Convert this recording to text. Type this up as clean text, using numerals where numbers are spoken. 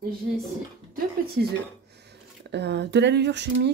J'ai ici deux petits œufs, de la levure chimique.